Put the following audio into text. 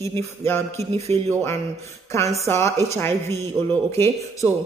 Kidney failure and cancer, HIV, okay? So.